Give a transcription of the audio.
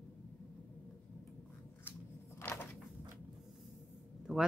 The